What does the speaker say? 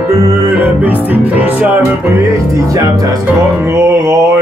Bühne, bis die Kniescheibe bricht. Ich hab das Rock'n'Roll.